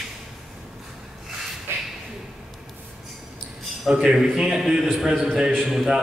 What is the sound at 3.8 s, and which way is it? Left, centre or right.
A man's voice, centre.